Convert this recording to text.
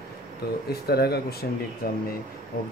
तो इस तरह का क्वेश्चन भी एग्जाम में।